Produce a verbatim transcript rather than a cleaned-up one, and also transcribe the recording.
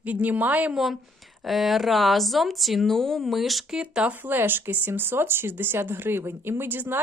Віднімаємо разом ціну мишки та флешки сімсот шістдесят гривень. І ми дізнаємося,